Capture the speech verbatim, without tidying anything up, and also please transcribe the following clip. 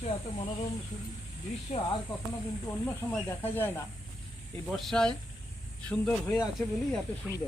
এত মনোরম দৃশ্য আর কখনো কিন্তু অন্য সময় দেখা যায় না। এই বর্ষায় সুন্দর হয়ে আছে বলেই এত সুন্দর।